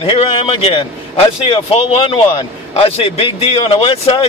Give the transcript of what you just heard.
Here I am again. I see a 411. I see Big D on the west side.